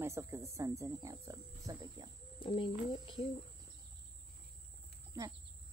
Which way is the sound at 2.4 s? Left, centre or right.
Left.